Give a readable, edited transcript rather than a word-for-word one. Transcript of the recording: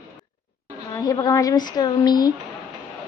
हे बघा माझे मिस्टर, मी.